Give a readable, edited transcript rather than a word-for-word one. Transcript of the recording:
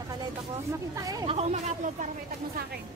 Naka-live ako. Makita eh. Ako ang mag-upload para maitag mo sa akin.